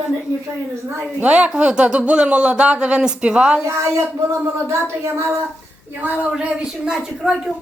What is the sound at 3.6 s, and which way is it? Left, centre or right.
Speech, right.